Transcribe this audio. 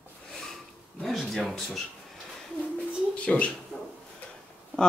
Знаешь, где он, Ксюш? Ксюш.